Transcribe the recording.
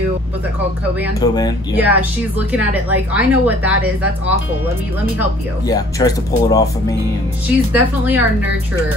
What's that called? Coban? Coban, yeah. Yeah, she's looking at it like, I know what that is. That's awful. Let me help you. Yeah, tries to pull it off of me. And she's definitely our nurturer.